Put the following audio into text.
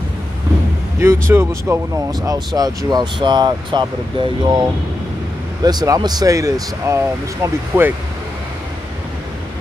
YouTube, what's going on? It's Outside You Outside, top of the day, y'all. Listen, I'm gonna say this. It's gonna be quick.